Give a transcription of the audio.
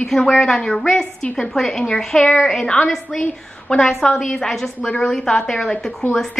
You can wear it on your wrist, you can put it in your hair, and honestly, when I saw these, I just literally thought they were like the coolest